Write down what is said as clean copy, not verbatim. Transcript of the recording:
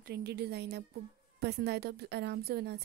Trendy design आपको पसंद आए तो आप आराम से बना सकते।